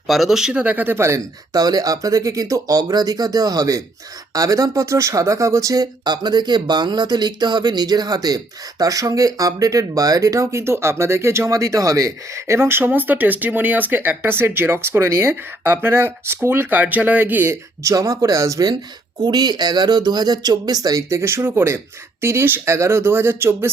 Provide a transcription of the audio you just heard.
পারদর্শিতা দেখাতে পারেন, তাহলে আপনাদেরকে কিন্তু অগ্রাধিকার দেওয়া হবে। আবেদনপত্র সাদা কাগজে আপনাদেরকে বাংলাতে লিখতে হবে নিজের হাতে। তার সঙ্গে আপডেটেড বায়োডেটাও কিন্তু আপনাদেরকে জমা দিতে হবে এবং সমস্ত টেস্টিমোনিয়ালসকে একটা সেট জেরক্স করে নিয়ে আপনারা স্কুল কার্যালয়ে গিয়ে জমা করে আসবেন 20/11/2024 তারিখ থেকে শুরু করে 30/11/2024।